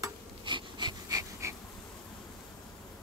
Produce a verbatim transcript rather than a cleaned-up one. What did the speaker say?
(no speech)